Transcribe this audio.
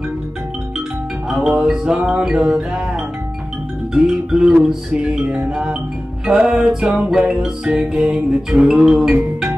I was under that deep blue sea and I heard some whales singing the truth.